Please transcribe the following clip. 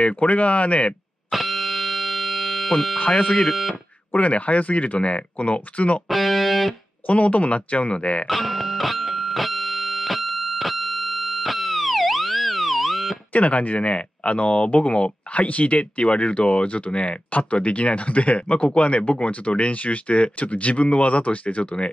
これがね、これ早すぎる。これがね、早すぎるとね、この普通の、この音も鳴っちゃうので、ってな感じでね、僕も、はい、弾いてって言われると、ちょっとね、パッとはできないので、まあ、ここはね、僕もちょっと練習して、ちょっと自分の技としてちょっとね、